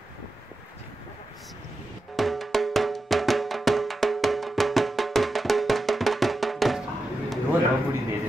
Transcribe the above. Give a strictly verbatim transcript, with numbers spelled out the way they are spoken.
No, nobody.